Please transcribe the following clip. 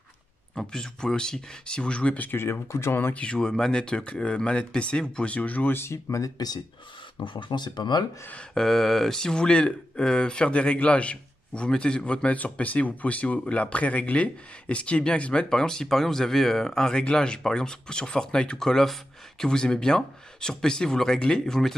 En plus, vous pouvez aussi, si vous jouez, parce qu'il y a beaucoup de gens maintenant qui jouent manette PC, vous pouvez aussi jouer aussi manette PC. Donc franchement, c'est pas mal. Si vous voulez faire des réglages, vous mettez votre manette sur PC, vous pouvez aussi la pré-régler. Et ce qui est bien avec cette manette, par exemple, si par exemple vous avez un réglage, par exemple sur Fortnite ou Call of, que vous aimez bien, sur PC, vous le réglez et vous le mettez.